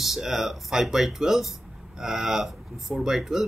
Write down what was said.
5 by 12, 4 by 12.